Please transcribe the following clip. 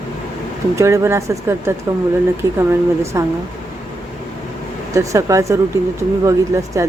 तुमच्याकडे पण असंच करतात का मुलं? नक्की कमेंटमध्ये सांगा. तर सकाळचं रुटीन तुम्ही बघितलंच त्या.